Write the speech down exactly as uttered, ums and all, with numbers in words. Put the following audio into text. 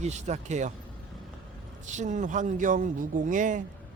시작해요. 친환경 무공해.